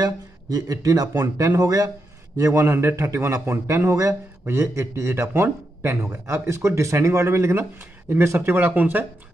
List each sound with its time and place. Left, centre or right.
0.0 s a man's voice: right
2.6 s speech: right
8.4 s speech: right